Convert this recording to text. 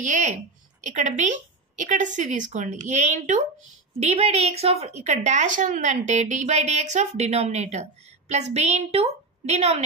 ఏ, ఇక్కడ బి, ఇక్కడ సి తీసుకోండి. A into d by dx of, ఇక్కడ డాష్ ఉందంటే d by dx of denominator plus b into denominator.